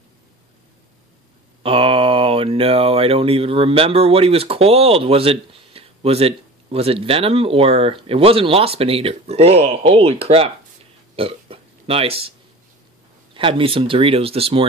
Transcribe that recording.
Oh no, I don't even remember what he was called. Was it Venom, or it wasn't Waspinator? Oh, holy crap. Nice. Had me some Doritos this morning.